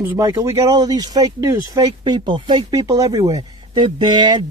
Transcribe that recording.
Michael. We got all of these fake news, fake people, fake people everywhere. They're bad.